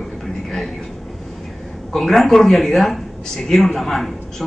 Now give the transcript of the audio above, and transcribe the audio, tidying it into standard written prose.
Que predica Eliot. Con gran cordialidad se dieron la mano. Son